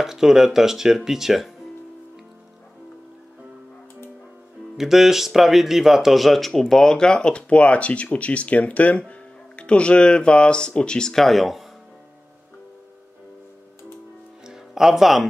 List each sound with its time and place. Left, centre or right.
0.0 s speech: centre
4.7 s speech: centre
14.4 s music: centre